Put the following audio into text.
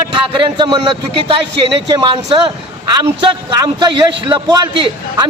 ठाकरेंचं म्हणणं चुकीचं आहे. सेनेचे माणसं आमचं यश लपवाल ती.